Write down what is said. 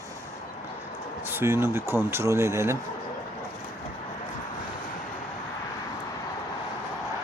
Suyunu bir kontrol edelim.